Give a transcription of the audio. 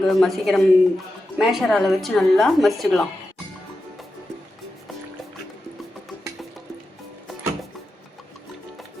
மசிக்கிற மேஷரால் வச்சு நல்லா மசிச்சுக்கலாம்.